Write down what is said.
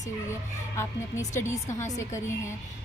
से हुई है, आपने अपनी स्टडीज़ कहाँ से करी हैं।